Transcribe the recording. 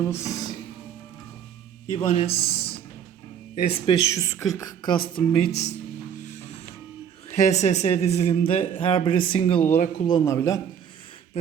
Ibanez S540 Custom Made HSS dizilimde her biri single olarak kullanılabilen.